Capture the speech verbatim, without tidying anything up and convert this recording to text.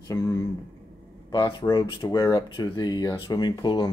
Some bathrobes to wear up to the uh, swimming pool.